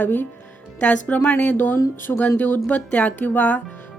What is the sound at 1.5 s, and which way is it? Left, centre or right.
Speech, left.